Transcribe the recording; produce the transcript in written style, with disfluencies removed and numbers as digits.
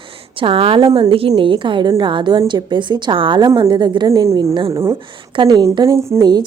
చాలామందికి నెయ్యి కాయడం రాదు అని చెప్పేసి చాలామంది దగ్గర నేను విన్నాను. కానీ ఏంటో నేను నెయ్యి